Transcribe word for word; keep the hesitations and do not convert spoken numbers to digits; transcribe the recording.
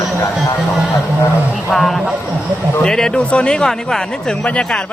กุมภานะครับ เดี๋ยวเดี๋ยวดูโซนนี้ก่อนดีกว่า นึกถึงบรรยากาศ